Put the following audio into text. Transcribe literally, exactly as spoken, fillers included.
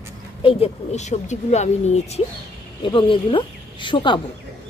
এই দেখুন, এই সবজিগুলো আমি নিয়েছি এবং এগুলো শুকাবো।